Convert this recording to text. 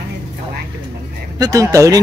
Nó tương tự.